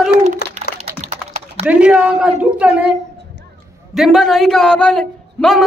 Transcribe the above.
རུང་ལྡི་ལི་ཨ་ཀ་འདུག་ད་ནེ་བདེན་པ་ན་ཨི་ཀ་ཨ་བ་ལེ་མ་མ།